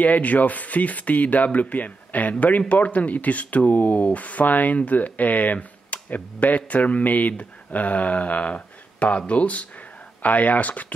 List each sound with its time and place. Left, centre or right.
0.0 s speech: left